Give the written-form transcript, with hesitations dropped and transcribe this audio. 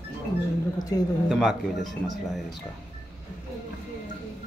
दिमाग की वजह से मसला है इसका।